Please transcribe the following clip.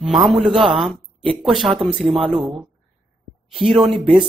మామూలుగా ఎక్కువ శాతం సినిమాలు హీరోని బేస్